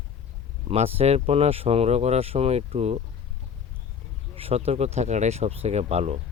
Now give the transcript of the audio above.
মাছের পোনা সংগ্রহ করার সময় একটু সতর্ক থাকাটাই সবথেকে ভালো।